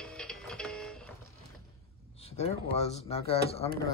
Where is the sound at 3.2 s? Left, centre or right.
Centre.